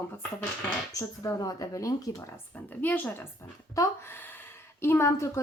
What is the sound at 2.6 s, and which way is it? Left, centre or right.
Speech, left.